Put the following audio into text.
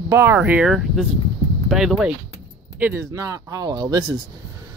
Bar here. This, by the way, it is not hollow. This is